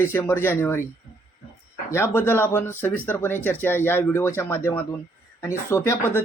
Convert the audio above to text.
डिसेंबर, जानेवारी याबद्दल आपण सविस्तरपणे चर्चा या व्हिडिओच्या माध्यमातून आणि सोप्या पद्धती.